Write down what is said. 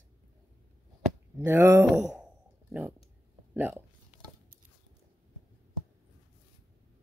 No. No. No.